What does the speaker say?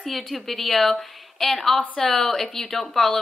YouTube video. And also, if you don't follow